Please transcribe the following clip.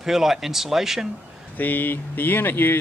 Perlite insulation. The unit